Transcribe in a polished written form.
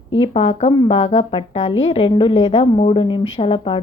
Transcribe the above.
ఈ పాకం బాగా పట్టాలి. 2 లేదా 3 నిమిషాల పాటు.